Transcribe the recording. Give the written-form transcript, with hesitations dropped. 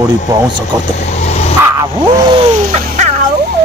ବାଉଁଶ କରିଦେବି।